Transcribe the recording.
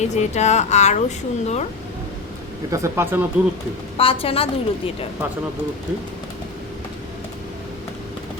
এই যে এটা আরো সুন্দর। এটা আছে 5 আনা দূরত্ব। 5 আনা 2 রতি এটা। 5 আনা দূরত্ব।